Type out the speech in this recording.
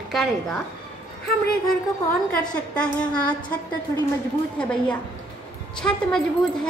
करेगा। हमरे घर को कौन कर सकता है? हाँ, छत तो थोड़ी मजबूत है भैया, छत मजबूत है।